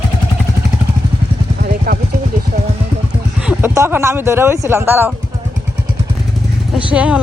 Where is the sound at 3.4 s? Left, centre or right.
Centre.